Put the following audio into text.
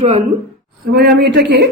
আলু। এবারে আমি এটাকে